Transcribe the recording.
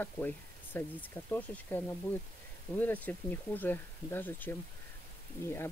Такой садить картошечкой, она будет вырастет не хуже даже, чем и.